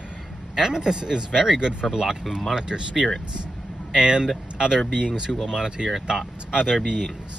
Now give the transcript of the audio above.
Amethyst is very good for blocking monitor spirits and other beings who will monitor your thoughts. Other beings.